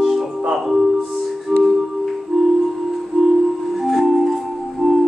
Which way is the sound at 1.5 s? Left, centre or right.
Centre.